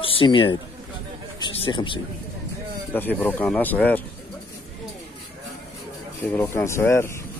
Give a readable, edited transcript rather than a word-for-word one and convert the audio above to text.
600 هادي C 50. هذا vilebrequin صغير، vilebrequin صغير.